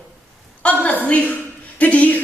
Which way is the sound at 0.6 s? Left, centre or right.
Left.